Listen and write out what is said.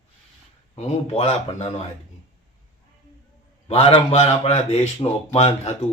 હું ભોળા પન્નાનો આદમી, વારંવાર આપણા દેશનું અપમાન થતું.